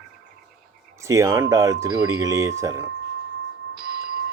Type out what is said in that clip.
ஸ்ரீ ஆண்டாள் திருவடிகளே சரணம்.